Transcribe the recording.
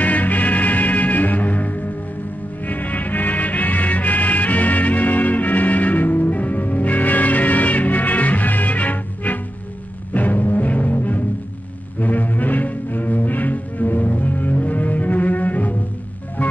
(no speech)